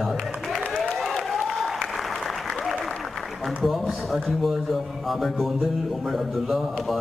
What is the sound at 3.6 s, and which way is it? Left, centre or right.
Speech, centre.